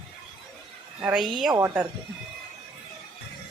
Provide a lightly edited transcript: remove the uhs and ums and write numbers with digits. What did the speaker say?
நிறைய ஓட்டை இருக்குது.